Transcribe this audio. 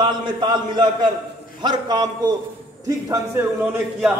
ताल में ताल मिलाकर हर काम को ठीक ढंग से उन्होंने किया।